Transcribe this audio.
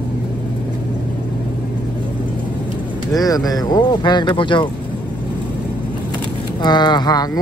ເດ້ ອັນນີ້ ໂອ້ ແພງເດ້ພວກເຈົ້າ. ຫາງ